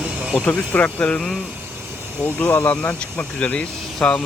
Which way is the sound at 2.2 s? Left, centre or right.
Left.